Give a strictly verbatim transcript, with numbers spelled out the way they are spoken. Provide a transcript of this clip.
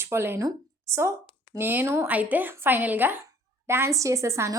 మర్చిపోలేను. సో నేను అయితే ఫైనల్గా డ్యాన్స్ చేసేసాను.